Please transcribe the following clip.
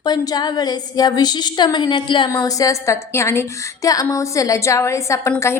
पण ज्या वेळेस या विशिष्ट महिन्यातल्या अमावस्या असतात आणि त्या अमावस्येला ज्या वेळेस आपण काही